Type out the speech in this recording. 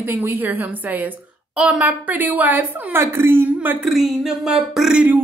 Thing we hear him say is, oh, my pretty wife, my green, my green, my pretty.